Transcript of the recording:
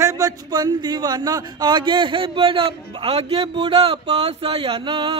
है बचपन दीवाना, आगे है बड़ा आगे बुढ़ापा सयाना.